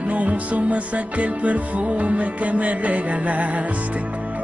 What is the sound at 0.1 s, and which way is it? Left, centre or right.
Music, right.